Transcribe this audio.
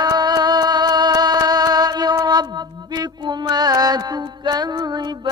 ربكما تكذبان؟